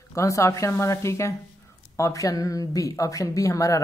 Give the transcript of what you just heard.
कौन सा ऑप्शन हमारा ठीक है? ऑप्शन बी हमारा।